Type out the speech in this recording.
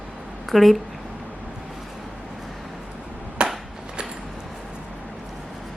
กริป